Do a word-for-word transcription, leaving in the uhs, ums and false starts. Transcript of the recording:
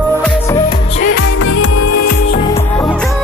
会继续爱你。我。